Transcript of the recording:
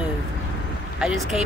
I just came.